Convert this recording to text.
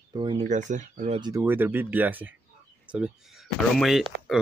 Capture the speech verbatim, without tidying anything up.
তো এনেকুৱা আছে। আৰু আজিতো ৱেডাৰ বি বিয়া আছে চাবি। আৰু মই।